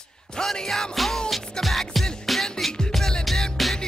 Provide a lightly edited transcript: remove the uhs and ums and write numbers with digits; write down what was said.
Honey, I'm home. Scamacks and Indy, feeling them.